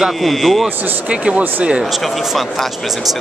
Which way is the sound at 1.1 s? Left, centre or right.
Right.